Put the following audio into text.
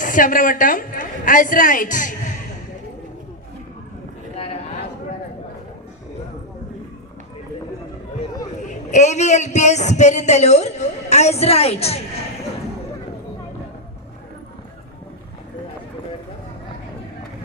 Chamravattam, eyes right. AVLPS Perinthalur, eyes right.